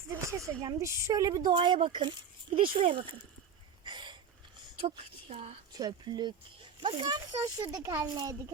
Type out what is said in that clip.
Size bir şey söyleyeceğim. Bir şöyle bir doğaya bakın. Bir de şuraya bakın. Çok kötü ya. Çöplük. Bakar mısın şu dikenlere?